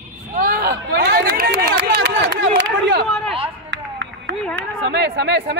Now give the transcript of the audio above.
कोई नहीं, अगला अगला अगला, बहुत बढ़िया। समय समय समय।